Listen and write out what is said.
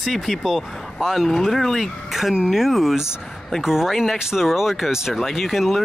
See people on literally canoes, like right next to the roller coaster. Like you can literally